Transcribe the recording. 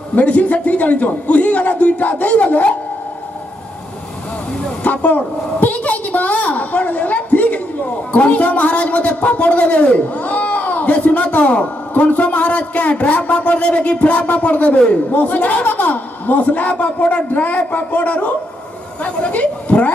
Medicine ସେ ଠିକ ଜାଣିଛନ୍। ତୁହି ଗଲେ ଦୁଇଟା ଦେଇଦେଲେ ଥାପଡ଼। ଠିକ ହେଇଯିବ। ଥାପଡ଼ ଦେଇଦେଲେ ଠିକ ହେଇଯିବ। କଂସ ମହାରାଜ ମତେ ପାପଡ଼ ଦେବେ ଯେ, ଶୁନ ତ, କଂସ ମହାରାଜ କେଁ ଡ୍ରାଏ ପାପଡ଼ ଦେବେ କି ଫ୍ରାଏ ପାପଡ଼ ଦେବେ? ମସଲା ପାପଡ଼, ଡ୍ରାଏ ପାପଡ଼ ଆରୁ କାଁ ବୋଲେ କି ଫ୍ରାଏ।